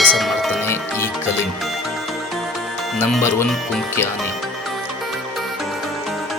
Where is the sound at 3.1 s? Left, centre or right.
Centre.